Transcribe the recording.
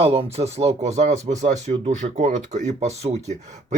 Це Славко. Зараз ми з Асією дуже коротко і по суті.